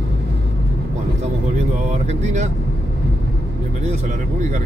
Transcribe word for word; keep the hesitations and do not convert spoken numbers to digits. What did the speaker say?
Bueno, estamos volviendo a Argentina. Bienvenidos a la República.